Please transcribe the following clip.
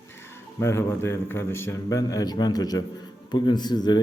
Merhaba değerli kardeşlerim, ben Ercüment Hoca. Bugün sizlere